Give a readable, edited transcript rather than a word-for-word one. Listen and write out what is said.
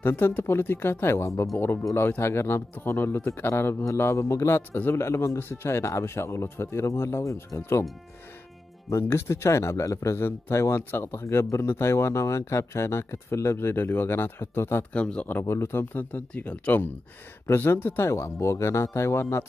ተንተንቲ ፖለቲካ ታይዋን በብቑሩብ ልኡላዊት ሃገር ናብ እትኾነሉ ትቀራረብ ምህላዋ ብምግላጽ፣ እዚ ብልዕሊ መንግስቲ ቻይና ዓቢ ሻቕሎት ፈጢሩ ምህላው እዮም ዝገልጹ። መንግስቲ ቻይና ኣብ ልዕሊ ፕረዚደንት ታይዋን ጸቕጢ ክገብር ንታይዋናውያን ካብ ቻይና ክትፍለ ብዘይደልዩ ወገናት ሕቶታት ከም ዘቕረበሉ እቶም ተንተንቲ ይገልጹ። ፕረዚደንት ታይዋን ብወገና ታይዋን ናጻ